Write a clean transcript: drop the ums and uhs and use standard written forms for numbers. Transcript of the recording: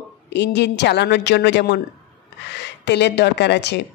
Engine চালানোর জন্য যেমন তেলের দরকার আছে।